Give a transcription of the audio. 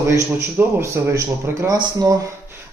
Вийшло чудово, все вийшло прекрасно.